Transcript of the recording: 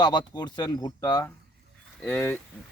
আবাদ করছেন ভুট্টা।